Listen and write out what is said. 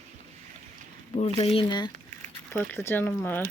Burada yine patlıcanım var.